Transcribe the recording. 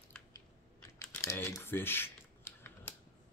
Egg, fish.